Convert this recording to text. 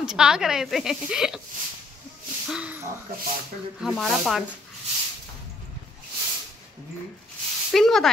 झाँक रहे थे। आपका पार्सल है। हमारा पार्सल। पिन बताएं।